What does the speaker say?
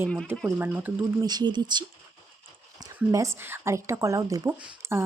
এর মধ্যে পরিমাণ মতো দুধ মিশিয়ে দিচ্ছি। ব্যাস, আরেকটা কলাও দেবো।